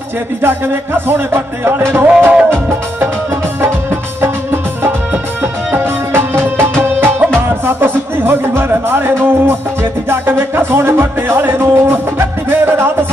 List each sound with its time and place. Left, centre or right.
0.9 s music: right
3.6 s music: right